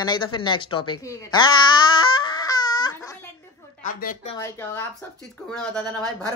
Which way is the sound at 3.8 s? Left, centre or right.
Left.